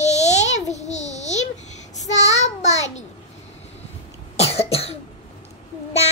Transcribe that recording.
Gave him some money.